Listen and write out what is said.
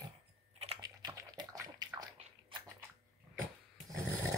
(no speech)